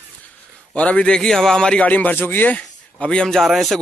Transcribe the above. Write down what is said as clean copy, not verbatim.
और अभी देखिए हवा हमारी गाड़ी में भर चुकी है, अभी हम जा रहे हैं इसे।